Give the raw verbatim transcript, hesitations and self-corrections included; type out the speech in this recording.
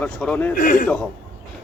স্মরণে ধাবিত হও।